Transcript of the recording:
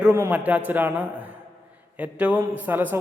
ബെഡ്റൂമും അറ്റാച്ച്ഡാണ്. ഏറ്റവും സ്ഥല.